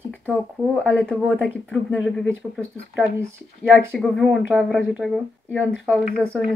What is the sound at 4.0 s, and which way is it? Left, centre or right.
Speech, centre.